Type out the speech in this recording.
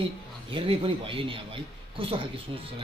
हेर्ने पनि भयो नि अब है, कस्तो खालको सोच?